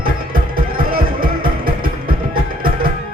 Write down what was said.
मला सोडून.